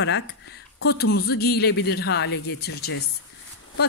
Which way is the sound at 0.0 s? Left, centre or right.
Left.